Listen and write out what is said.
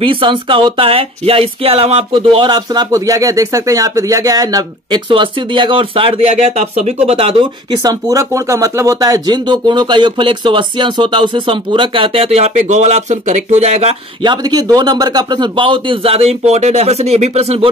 20 अंश का होता है, या इसके अलावा आपको दो और ऑप्शन आपको दिया गया, देख सकते हैं यहाँ पे दिया गया है 180 दिया गया और 60 दिया गया। तो आप सभी को बता दूं कि संपूरक कोण का मतलब होता है जिन दो कोणों का योगफल 180 अंश होता है उसे संपूरक कहते हैं। तो यहाँ पे गो वाला ऑप्शन करेक्ट हो जाएगा। यहाँ पे देखिए 2 नंबर का प्रश्न बहुत ही ज्यादा इंपॉर्टेंट है प्रश्न, ये भी प्रश्न बोर्ड।